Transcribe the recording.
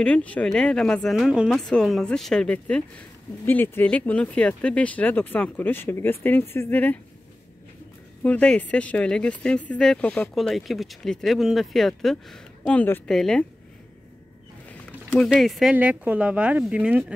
Ürün şöyle Ramazan'ın olmazsa olmazı şerbeti. 1 litrelik, bunun fiyatı 5 lira 90 kuruş. Şöyle bir göstereyim sizlere. Burada ise şöyle göstereyim sizlere Coca-Cola 2,5 litre. Bunun da fiyatı 14 TL. Burada ise Le Cola var. BİM'in.